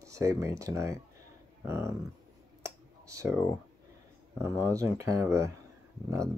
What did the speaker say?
Saved me tonight. I was in kind of a not the